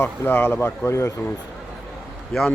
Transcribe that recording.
Bak plakalı bak görüyorsunuz. Yan.